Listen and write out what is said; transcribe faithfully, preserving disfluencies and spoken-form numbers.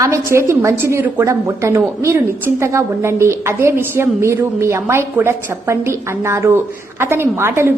ఆమె చేతి మంచినీరు కూడా ముట్టను. మీరు నిశ్చింతగా ఉండండి. అదే విషయం మీరు మీ అమ్మాయి కూడా చెప్పండి అన్నారు. అతని మాటలు.